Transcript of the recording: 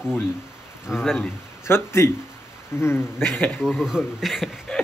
কুল, বুঝতে পারলি? সত্যি।